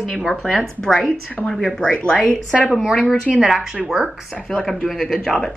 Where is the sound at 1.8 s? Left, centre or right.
Left.